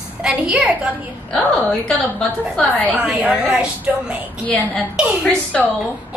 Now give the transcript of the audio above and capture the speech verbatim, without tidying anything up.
And here I got here. Oh, you got a butterfly, here. Butterfly On my stomach. Yeah, and, and crystal.